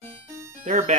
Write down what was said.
They're back.